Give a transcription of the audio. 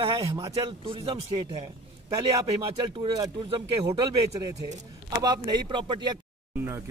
है Himachal tourism state है। पहले आप हिमाचल टूरिज्म के होटल बेच रहे थे, अब आप नई प्रॉपर्टियां।